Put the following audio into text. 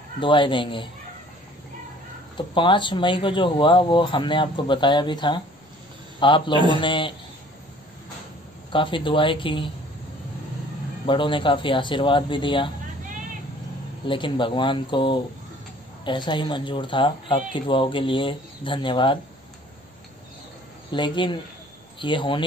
दुआएं देंगे। तो 5 मई को जो हुआ वो हमने आपको बताया भी था। आप लोगों ने काफ़ी दुआएं की, बड़ों ने काफ़ी आशीर्वाद भी दिया, लेकिन भगवान को ऐसा ही मंजूर था। आपकी दुआओं के लिए धन्यवाद। लेकिन ये होनी।